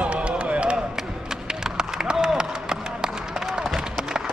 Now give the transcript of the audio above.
Bravo!